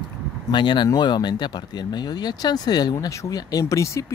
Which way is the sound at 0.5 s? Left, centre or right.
Left.